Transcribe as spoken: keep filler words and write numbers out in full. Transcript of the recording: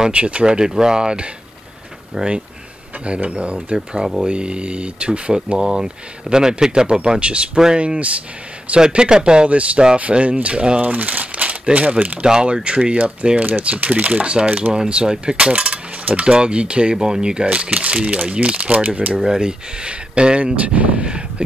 Bunch of threaded rod, right? I don't know, they're probably two foot long. Then I picked up a bunch of springs. So I pick up all this stuff, and um, they have a Dollar Tree up there that's a pretty good size one. So I picked up a doggy cable, and you guys could see I used part of it already. And